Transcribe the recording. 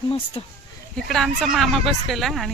मस्त. इकडं आमचा मामा बसलेला आहे आणि.